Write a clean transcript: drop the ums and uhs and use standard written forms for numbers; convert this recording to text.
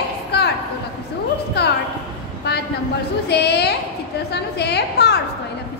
Skirt. તો લખીશું skirt. 5 number શું છે? ચિત્ર શાનું છે? પર્સ. તો અહીં લખીશું.